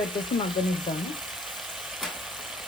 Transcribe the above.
పెట్టేసి మగ్గనిద్దాము.